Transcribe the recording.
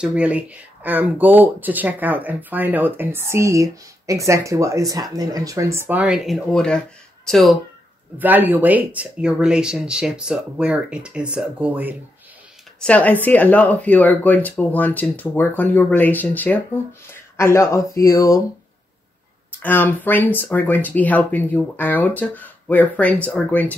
To really go to check out and find out and see exactly what is happening and transpiring in order to evaluate your relationships, where it is going. So I see a lot of you are going to be wanting to work on your relationship. A lot of you friends are going to be helping you out, where friends are going to